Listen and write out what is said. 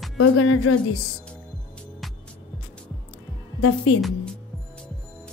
We're gonna draw this. The fin.